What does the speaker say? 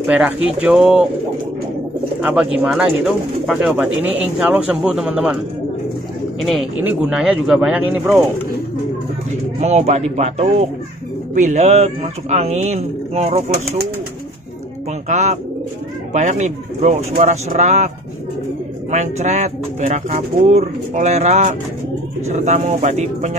Berak hijau apa gimana gitu, pakai obat ini insya Allah sembuh teman-teman. Ini gunanya juga banyak ini bro. Mengobati batuk, pilek, masuk angin, ngorok lesu, bengkak, banyak nih bro, suara serak, mencret, berak kapur, kolera, serta mengobati penyakit.